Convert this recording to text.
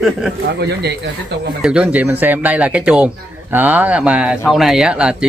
Đó, cô chú anh chị, tiếp tục là mình cô chú anh chị mình xem đây là cái chuồng đó, mà sau này á là chỉ.